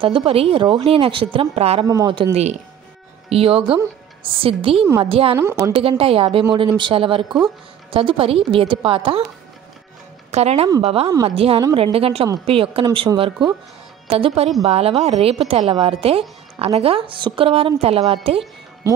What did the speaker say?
తదుపరి రోహిణీ నక్షత్రం ప్రారంభమవుతుంది. యోగం సిద్ధి మధ్యాహ్నం 1:53 వరకు. తదుపరి వ్యతిపాత. కరణం భవ మధ్యాహ్నం 2:31 వరకు. తదుపరి బాలవ రేపు తెల్లవారితే అనగా శుక్రవారం తెల్లవారితే.